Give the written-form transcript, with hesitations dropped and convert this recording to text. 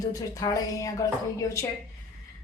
છે, થાળે અહીંયા આગળ થઈ ગયો છે.